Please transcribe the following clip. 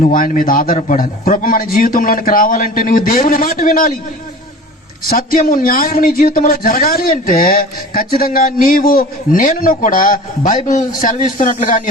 నువ్వు ఆయన మీద ఆధారపడాలి. కృప మన జీవితంలోనికి రావాలంటే నువ్వు దేవుని మాట వినాలి. సత్యము న్యాయము నీ జీవితంలో జరగాలి అంటే ఖచ్చితంగా నీవు నేనును కూడా బైబిల్ సెలవిస్తున్నట్లుగా నీ